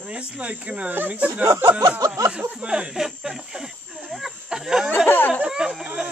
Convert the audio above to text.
It's like mix it up just a piece of flesh. Yeah.